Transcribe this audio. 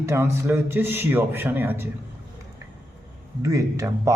Translate হচ্ছে C অপশানে আছে। দুইয়েরটা।